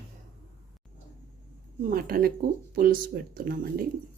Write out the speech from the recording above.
మటన్కు పులుసు పెడుతున్నామండి.